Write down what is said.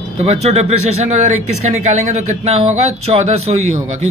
तो बच्चों डिप्रिसिएशन 2021 का निकालेंगे तो कितना होगा, 1400 ही होगा।